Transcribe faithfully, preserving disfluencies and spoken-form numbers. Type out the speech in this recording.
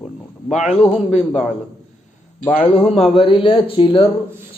പെണ്ണുണ്ട്. ബഅ്ളുഹും bin ബഅ്ള്, ബഅ്ളുഹും അവരിലെ ചിലർ.